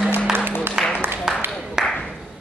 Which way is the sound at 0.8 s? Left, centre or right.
Centre.